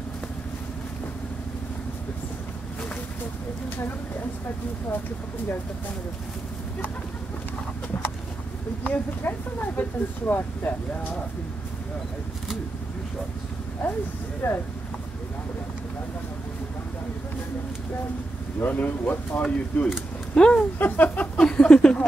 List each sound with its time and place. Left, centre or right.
8.8 s speech: left
14.4 s speech: left
18.7 s speech: left
20.3 s speech: centre
20.8 s speech: left
21.4 s a sound: centre